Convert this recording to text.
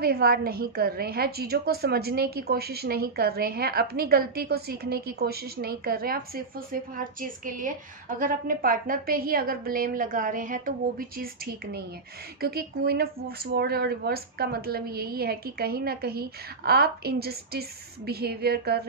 व्यवहार नहीं कर रहे हैं, चीज़ों को समझने की कोशिश नहीं कर रहे हैं, अपनी गलती को सीखने की कोशिश नहीं कर रहे हैं। आप सिर्फ और सिर्फ हर चीज़ के लिए अगर अपने पार्टनर पे ही अगर ब्लेम लगा रहे हैं तो वो भी चीज़ ठीक नहीं है, क्योंकि queen of sword और रिवर्स का मतलब यही है कि कहीं ना कहीं आप इनजस्टिस बिहेवियर कर